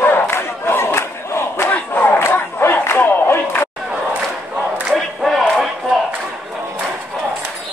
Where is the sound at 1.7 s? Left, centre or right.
Left.